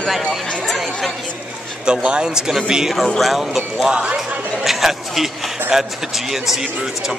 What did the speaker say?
Everybody being here today. Thank you. The line's going to be around the block at the GNC booth tomorrow.